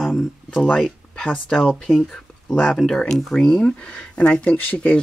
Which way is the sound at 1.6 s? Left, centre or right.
Centre.